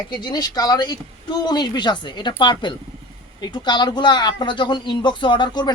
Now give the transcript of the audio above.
একই জিনিস, কালারে একটু 19-20 আছে। এটা পার্পেল। একটু কালারগুলো আপনারা যখন ইনবক্সে অর্ডার করবেন।